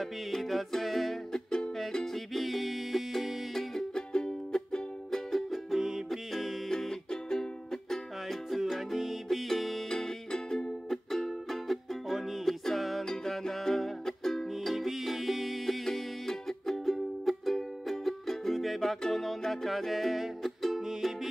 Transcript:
B だぜ。 HB 2B あいつは 2B お兄さんだな。 2B 筆箱の中で 2B。